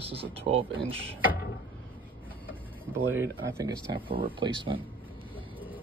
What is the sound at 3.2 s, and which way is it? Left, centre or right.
Speech, centre.